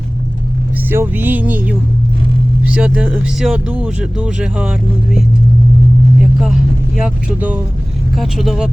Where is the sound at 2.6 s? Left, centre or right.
Centre.